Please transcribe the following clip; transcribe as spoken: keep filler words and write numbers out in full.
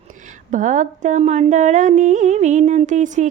ભક્ત મંડળની વિનંતી.